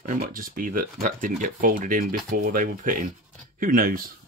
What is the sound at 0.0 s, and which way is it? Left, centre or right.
Speech, right.